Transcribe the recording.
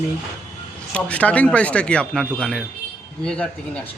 সব। স্টার্টিং প্রাইসটা কি আপনার দোকানের? 2000 থেকে নিয়ে আসে।